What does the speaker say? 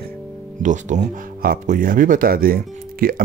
दोस्तों, आपको यह भी बता दें कि।